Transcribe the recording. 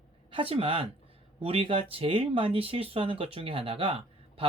하지만 우리가 제일 많이 실수하는 것 중에 하나가